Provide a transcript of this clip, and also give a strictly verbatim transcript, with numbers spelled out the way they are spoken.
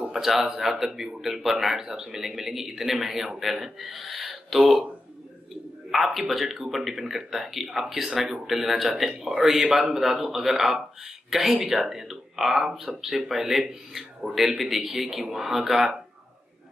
पचास हज़ार तक भी होटल पर नाइट हिसाब से मिलेंगे मिलेंगे इतने महंगे होटल हैं। तो आपके बजट के ऊपर डिपेंड करता है कि आप किस तरह के होटल लेना चाहते हैं। और ये बात मैं बता दूं, अगर आप कहीं भी जाते हैं तो आप सबसे पहले होटल पे देखिए कि वहाँ का।